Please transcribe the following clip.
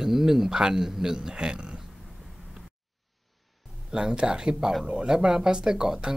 ถึง 1,001 แห่ง หลังจากที่เปาโลและบาร์นาบัสได้ก่อตั้ง